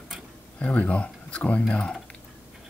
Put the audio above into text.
There we go. It's going now.